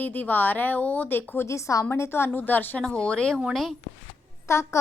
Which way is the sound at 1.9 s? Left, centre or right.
Left.